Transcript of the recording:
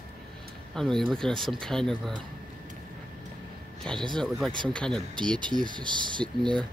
I don't know, you're looking at some kind of a... God, doesn't it look like some kind of deity is just sitting there?